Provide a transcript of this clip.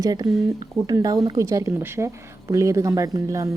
ചേട്ടൻ കൂട്ടുണ്ടാവും എന്നൊക്കെ വിചാരിക്കുന്നു. പക്ഷേ പുള്ളി ഏത് കമ്പാർട്ട്മെൻറ്റിലാണെന്ന്.